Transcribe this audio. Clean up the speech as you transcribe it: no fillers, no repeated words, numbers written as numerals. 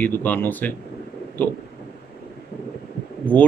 दुकानों से, तो वो।